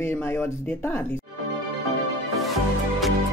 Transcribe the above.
Ver maiores detalhes.